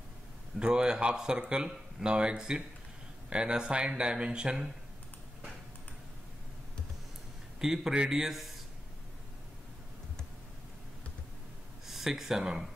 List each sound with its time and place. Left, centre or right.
0.6 s speech: centre
7.6 s speech: centre
11.8 s speech: centre